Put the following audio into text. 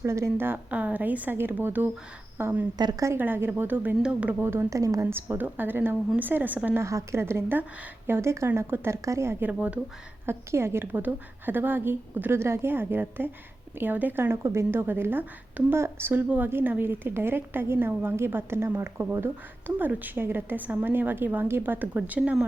ಹಾಕೊಳ್ಳೋದ್ರಿಂದ rice ಆಗಿರ್ಬೋದು, ತರಕಾರಿಗಳಾಗಿರ್ಬೋದು ಬೆಂದೋಗ್ಬಿಡ್ಬೋದು ಅಂತ ನಿಮ್ಗೆ ಅನಿಸ್ಬೋದು. ಆದರೆ ನಾವು ಹುಣಸೆ ರಸವನ್ನು ಹಾಕಿರೋದ್ರಿಂದ ಯಾವುದೇ ಕಾರಣಕ್ಕೂ ತರಕಾರಿ ಆಗಿರ್ಬೋದು, ಅಕ್ಕಿ ಆಗಿರ್ಬೋದು ಹದವಾಗಿ ಉದುರುದ್ರಾಗೇ ಆಗಿರುತ್ತೆ, ಯಾವುದೇ ಕಾರಣಕ್ಕೂ ಬೆಂದೋಗೋದಿಲ್ಲ. ತುಂಬ ಸುಲಭವಾಗಿ ನಾವು ಈ ರೀತಿ ಡೈರೆಕ್ಟಾಗಿ ನಾವು ವಾಂಗಿಬಾತನ್ನು ಮಾಡ್ಕೋಬೋದು. ತುಂಬ ರುಚಿಯಾಗಿರುತ್ತೆ. ಸಾಮಾನ್ಯವಾಗಿ ವಾಂಗಿಬಾತ್ ಗೊಜ್ಜನ್ನು.